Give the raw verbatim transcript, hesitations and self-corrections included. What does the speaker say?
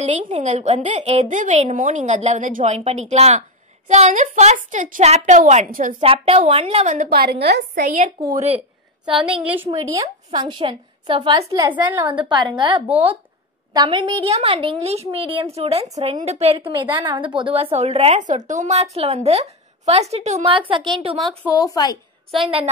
Link நீங்கள் வந்து எது வேணுமோ நீங்கள் அதில் வந்து ஜாயின் பண்ணிக்கலாம். ஸோ வந்து first chapter one. So chapter ஒன்ல வந்து பாருங்கள், செயற்கூறு. ஸோ வந்து English medium function. So first லெசனில் வந்து பாருங்கள், both Tamil medium and English medium students ரெண்டு பேருக்குமே தான் நான் வந்து பொதுவாக சொல்கிறேன். ஸோ டூ மார்க்ஸில் வந்து first two marks, second two mark, four five. So இந்த